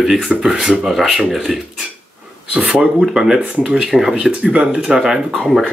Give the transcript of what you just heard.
Unterwegs eine böse Überraschung erlebt. So voll gut, beim letzten Durchgang habe ich jetzt über einen Liter reinbekommen. Man kann